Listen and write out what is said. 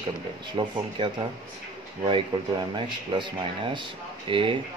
Slope form क्या था? Y equal to m x plus minus a।